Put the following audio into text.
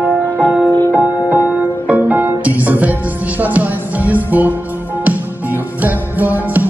Diese Welt ist nicht schwarz-weiß, sie ist bunt. Die uns trennen wollen.